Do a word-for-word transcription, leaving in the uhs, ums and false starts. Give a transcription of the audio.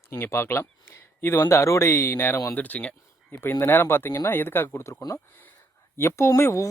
நீங்கள் பார்க்கலாம். இது வந்து அறுவடை நேரம் வந்துடுச்சுங்க. இப்போ இந்த நேரம் பார்த்தீங்கன்னா எதுக்காக கொடுத்துருக்கோன்னா, எப்போவுமே.